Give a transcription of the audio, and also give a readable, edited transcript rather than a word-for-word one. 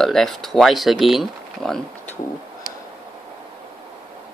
Left twice again. 1, 2.